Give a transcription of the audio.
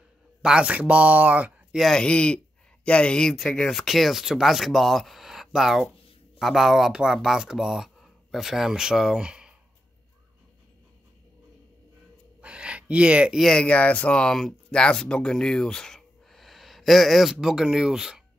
Basketball. Yeah, he take his kids to basketball. About I play basketball with him, so. Yeah, guys, that's Book of News. It's Book of News.